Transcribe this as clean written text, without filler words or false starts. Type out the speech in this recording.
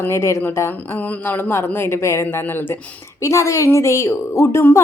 പറഞ്ഞു തരുമായിരുന്നു കേട്ടോ. നമ്മൾ മറന്നു അതിന്റെ പേരെന്താന്നുള്ളത്. പിന്നെ അത് കഴിഞ്ഞ് ദേ ഉടുമ്പ.